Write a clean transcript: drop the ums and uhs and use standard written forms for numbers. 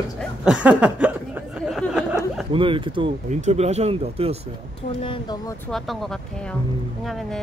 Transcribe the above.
오늘 이렇게 또 인터뷰를 하셨는데 어떠셨어요? 저는 너무 좋았던 것 같아요. 왜냐면은.